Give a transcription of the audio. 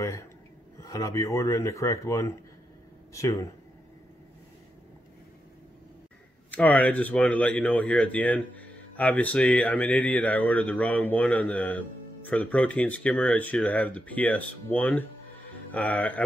And I'll be ordering the correct one soon. Alright, I just wanted to let you know here at the end. Obviously, I'm an idiot. I ordered the wrong one on for the protein skimmer. I should have the PS1. I